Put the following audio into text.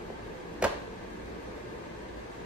(no speech)